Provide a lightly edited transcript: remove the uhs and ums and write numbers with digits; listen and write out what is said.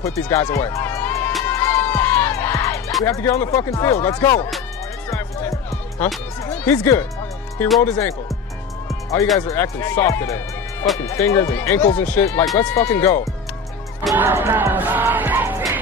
Put these guys away. We have to get on the fucking field. Let's go. Huh? He's good. He rolled his ankle. All you guys are acting soft today. Fucking fingers and ankles and shit. Like, let's fucking go.